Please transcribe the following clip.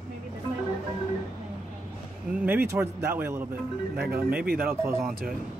Maybe this way a little bit. Maybe towards that way a little bit. There you go. Maybe that'll close onto it.